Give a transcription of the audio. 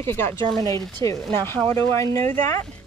It got germinated too. Now, how do I know that?